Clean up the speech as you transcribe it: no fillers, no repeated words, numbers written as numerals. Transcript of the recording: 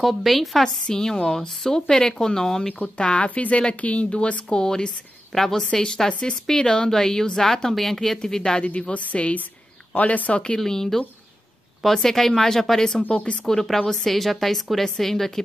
Ficou bem facinho, ó, super econômico, tá? Fiz ele aqui em duas cores, pra você estar se inspirando aí, usar também a criatividade de vocês. Olha só que lindo. Pode ser que a imagem apareça um pouco escuro pra vocês, já tá escurecendo aqui.